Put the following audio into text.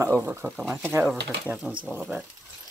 Overcook them. I think I overcooked the other ones a little bit.